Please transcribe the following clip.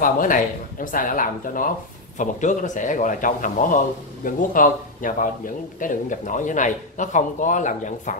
Mới này MSI đã làm cho nó phần mặt trước nó sẽ gọi là trông hầm máu hơn, gần guốc hơn nhờ vào những cái đường gạch nổi như thế này, nó không có làm dạng phẳng.